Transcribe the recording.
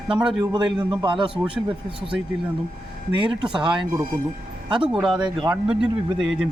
നമ്മുടെ രൂപതയിൽ നിന്നും പാലാ സോഷ്യൽ വെൽഫെയർ സൊസൈറ്റിയിൽ നിന്നും നേരിട്ട് സഹായം കൊടുക്കുന്നു. അതുകൂടാതെ ഗവൺമെൻറ്റിൻ്റെ വിവിധ.